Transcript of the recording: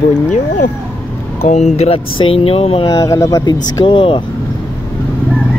Nyo. Congrats sa inyo mga kalapatids ko.